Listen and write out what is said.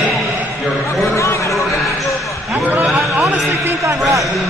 Your quarterfinal match. I honestly think I'm right.